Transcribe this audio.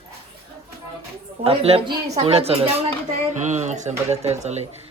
आपल्या पुढे चालत. जेवणाची तयारी. स्वयंपाकाची तयारी चालू आहे.